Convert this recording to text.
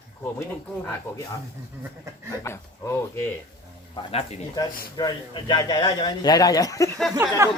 โขมือหนึ่งโขกี้อ่ะ โอเค ปะนัดทีนี้ จะย่อยใหญ่ได้ใช่ไหมนี่ ได้ได้ได้.